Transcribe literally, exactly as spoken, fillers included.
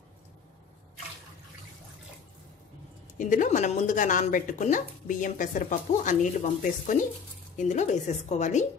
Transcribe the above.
ఇందులో మనం ముందుగా నానబెట్టుకున్న బియ్యం పెసరపప్పు ఆ నీళ్లు వంపేసుకొని ఇందులో వేసేసుకోవాలి.